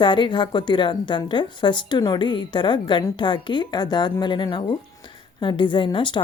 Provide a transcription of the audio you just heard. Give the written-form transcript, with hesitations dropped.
ಸ್ಯಾರಿಗೆ ಹಾಕೋತೀರಾ ಅಂತಂದರೆ ಫಸ್ಟು ನೋಡಿ ಈ ಥರ ಗಂಟು ಹಾಕಿ ಅದಾದಮೇಲೆ ನಾವು ಡಿಸೈನ್ನ ಸ್ಟಾರ್ಟ್.